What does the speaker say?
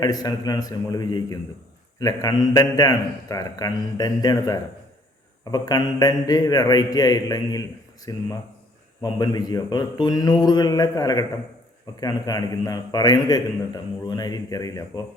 അടിസ്ഥാനത്തിലാണ് സിനിമകൾ വിജയിക്കുന്നത്. അല്ല, കണ്ടൻറ്റാണ് താരം, കണ്ടൻറ്റാണ് താരം. അപ്പോൾ കണ്ടൻറ്റ് വെറൈറ്റി ആയിട്ടില്ലെങ്കിൽ സിനിമ വമ്പൻ വിജയം. അപ്പോൾ 90കളിലെ കാലഘട്ടം ഒക്കെയാണ് കാണിക്കുന്നത്, പറയുന്നത് കേൾക്കുന്നത് കേട്ടോ, മുഴുവനായിട്ട് എനിക്കറിയില്ല. അപ്പോൾ.